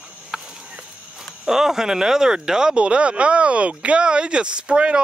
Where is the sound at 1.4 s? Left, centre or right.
Centre.